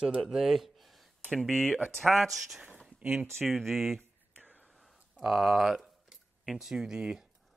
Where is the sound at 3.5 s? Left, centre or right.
Centre.